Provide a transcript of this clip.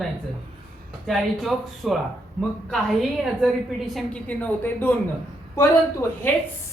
चारी चौक 16. मग काही याचं रिपिटेशन किती न होते? दोन न. परंतु हेच.